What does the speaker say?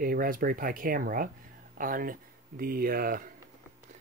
A Raspberry Pi camera on the